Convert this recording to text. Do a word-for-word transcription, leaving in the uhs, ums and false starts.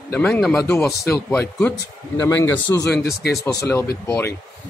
The Manga Madu was still quite good. The Manga Suzu in this case was a little bit boring.